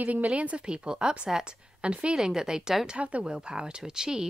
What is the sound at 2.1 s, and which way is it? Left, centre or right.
Speech, centre.